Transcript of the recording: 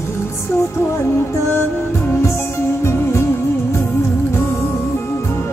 此断肠丝。